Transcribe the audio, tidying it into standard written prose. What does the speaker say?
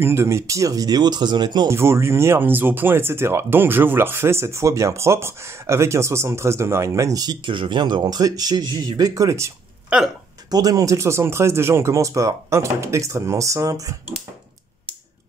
Une de mes pires vidéos, très honnêtement, niveau lumière, mise au point, etc. Donc je vous la refais, cette fois bien propre, avec un 73 de marine magnifique que je viens de rentrer chez JJB Collection. Alors, pour démonter le 73, déjà on commence par un truc extrêmement simple.